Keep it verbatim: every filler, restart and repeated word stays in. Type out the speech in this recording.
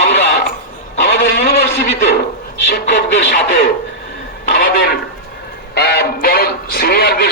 আমরা আমাদের ইউনিভার্সিটিতেও শিক্ষকদের সাথে, আমাদের বড় সিনিয়রদের।